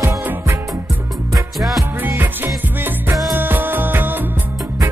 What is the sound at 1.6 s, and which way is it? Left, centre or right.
Music, centre.